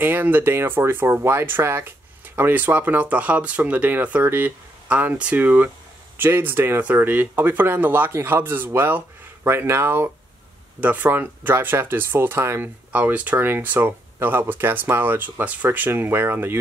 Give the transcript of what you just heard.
And the Dana 44 WideTrak. I'm going to be swapping out the hubs from the Dana 30 onto Jade's Dana 30. I'll be putting on the locking hubs as well. Right now, the front drive shaft is full-time, always turning, so it'll help with gas mileage, less friction, wear on the